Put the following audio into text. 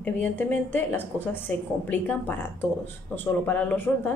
Evidentemente las cosas se complican para todos, no solo para los Roldán,